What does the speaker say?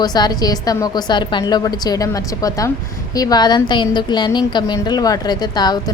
ఒక్కోసారి చేస్తాం, ఒక్కోసారి పనిలో పడి చేయడం మర్చిపోతాం. ఈ బాధ అంతా ఎందుకులే అని ఇంకా మినరల్ వాటర్ అయితే తాగుతున్నాను.